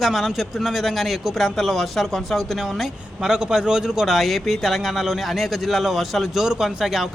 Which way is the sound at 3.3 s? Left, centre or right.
Centre.